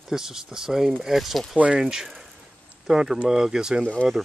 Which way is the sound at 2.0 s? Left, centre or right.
Centre.